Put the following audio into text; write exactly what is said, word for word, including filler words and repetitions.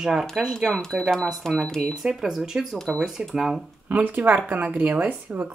Жарко, ждем, когда масло нагреется и прозвучит звуковой сигнал. Мультиварка нагрелась.